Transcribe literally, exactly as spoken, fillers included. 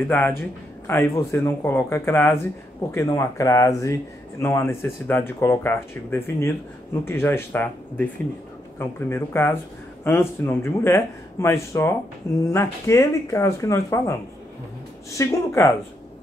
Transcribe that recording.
Idade, aí você não coloca crase, porque não há crase, não há necessidade de colocar artigo definido no que já está definido. Então, primeiro caso, antes de nome de mulher, mas só naquele caso que nós falamos. Uhum. Segundo caso,